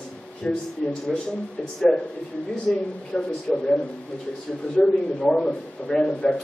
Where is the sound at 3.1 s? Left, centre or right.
Centre.